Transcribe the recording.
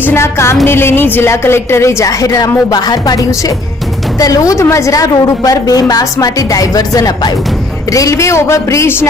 બ્રિજના કામને લઈને જિલ્લા કલેક્ટરે જાહેરનામું બહાર પાડ્યું છે. તલોદ મજરા રોડ ઉપર 2 માસ માટે ડાયવર્ઝન અપાયું. રેલવે ઓવરબ્રિજના